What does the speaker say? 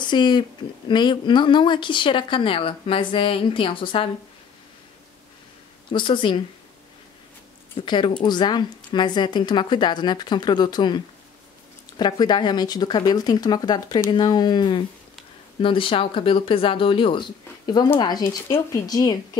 Meio, não é que cheira canela, mas é intenso, sabe? Gostosinho. Eu quero usar, mas tem que tomar cuidado, né? Porque é um produto pra cuidar realmente do cabelo, tem que tomar cuidado pra ele não deixar o cabelo pesado ou oleoso. E vamos lá, gente. Eu pedi que